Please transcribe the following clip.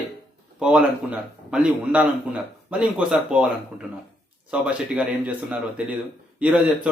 పోవాలనుకున్నారు, మళ్ళీ ఉండాలనుకున్నారు, మళ్ళీ ఇంకోసారి పోవాలనుకుంటున్నారు. శోభా శెట్టి గారు ఏం చేస్తున్నారో తెలియదు. ఈరోజు ఎపిసోడ్.